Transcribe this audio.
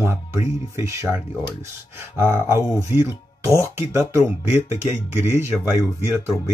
Abrir e fechar de olhos, ao ouvir o toque da trombeta, que a igreja vai ouvir a trombeta.